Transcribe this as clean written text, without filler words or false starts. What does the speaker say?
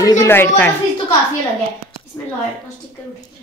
ये भी लॉयड का है। फ्रिज तो काफी अलग है, इसमें लॉयड का स्टिकर उठ गया।